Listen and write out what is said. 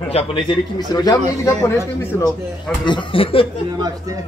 Japonês ele que me ensinou. Já vi de japonês que me ensinou.